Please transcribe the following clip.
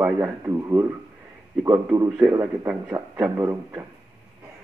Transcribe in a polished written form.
Wayah duhur ikon turu sik ora ketang sak jam 2 jam.